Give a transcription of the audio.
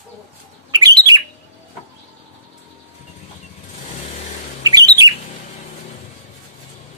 (no speech)